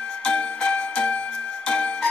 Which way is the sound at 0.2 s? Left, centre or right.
Left.